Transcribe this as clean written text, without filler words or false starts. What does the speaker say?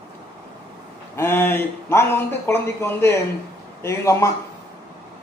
நாங்கள் வந்து குழந்தைக்கு வந்து எங்கள் அம்மா.